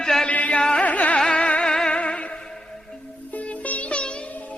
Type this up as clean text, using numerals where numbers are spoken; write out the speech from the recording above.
அஞ்சலியா.